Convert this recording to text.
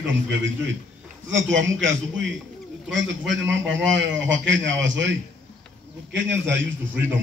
We have enjoyed. Sasa tuamuke asubuhi tuanze kufanya mambo ambayo Wakenya hawazoei. Kenyans are used to freedom.